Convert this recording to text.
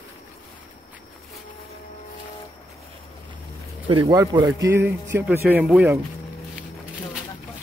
Pero igual por aquí siempre se oyen bulla.